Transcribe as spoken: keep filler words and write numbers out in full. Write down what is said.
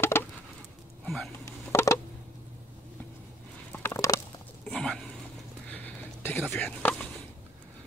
Come on. Come on. Take it off your head.